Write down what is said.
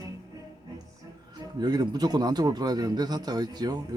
그럼 여기는 무조건 안쪽으로 들어가야 되는데 사자가 있지요.